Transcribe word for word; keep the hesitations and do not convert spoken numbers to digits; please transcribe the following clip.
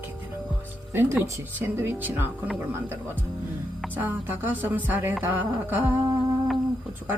이렇게 되는 뭐 샌드위치. 샌드위치나 그런 걸 만들어 보자. 음. 자, 닭가슴살에다가 후추가루.